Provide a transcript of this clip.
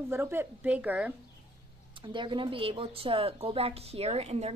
A little bit bigger, they're going to be able to go back here and they're